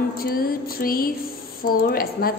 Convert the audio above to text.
2, 3, 4 as my.